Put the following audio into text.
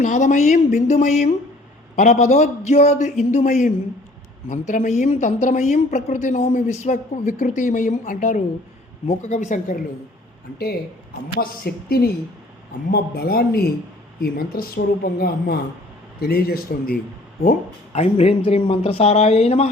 నాదమయీం బిందుమయీం పరపదోద్యోద్ ఇందుమయీం మంత్రమయీం తంత్రమయీం ప్రకృతి నోమి విశ్వ వికృతిమయీం అంటారు మూకకవి శంకరులు. అంటే అమ్మ శక్తిని, అమ్మ బలాన్ని ఈ మంత్రస్వరూపంగా అమ్మ తెలియజేస్తుంది. ఓం ఐం హ్రీం శ్రీం మంత్రసారాయై నమః.